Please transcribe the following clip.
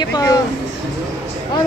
Po.